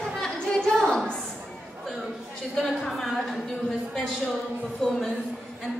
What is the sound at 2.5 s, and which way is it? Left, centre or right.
Speech, centre.